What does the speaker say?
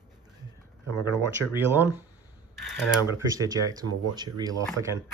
And we're going to watch it reel on, and then I'm going to push the eject and we'll watch it reel off again.